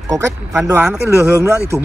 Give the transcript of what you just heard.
Có cách phán đoán, cách lừa hướng nữa thì thủ.